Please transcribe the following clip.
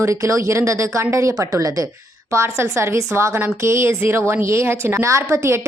Kilo இருந்தது கண்டறியப்பட்டுள்ளது. Parcel service வாகனம் KA 01 AH 48.